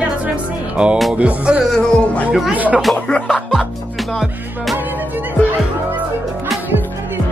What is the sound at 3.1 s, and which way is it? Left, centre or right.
Music, centre.